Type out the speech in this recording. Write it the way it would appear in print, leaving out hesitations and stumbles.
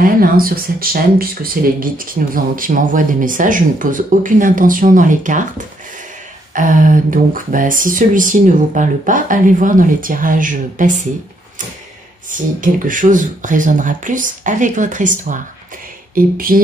Hein, sur cette chaîne, puisque c'est les guides qui m'envoient des messages. Je ne pose aucune intention dans les cartes. Donc, si celui-ci ne vous parle pas, allez voir dans les tirages passés si quelque chose résonnera plus avec votre histoire. Et puis,